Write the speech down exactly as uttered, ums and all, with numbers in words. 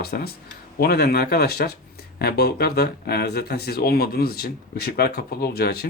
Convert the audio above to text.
O nedenle arkadaşlar, e, balıklar da e, zaten siz olmadığınız için, ışıklar kapalı olacağı için.